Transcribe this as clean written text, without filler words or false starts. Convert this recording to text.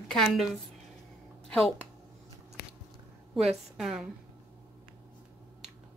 Kind of help with.